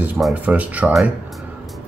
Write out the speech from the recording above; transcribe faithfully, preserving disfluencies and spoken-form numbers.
This is my first try.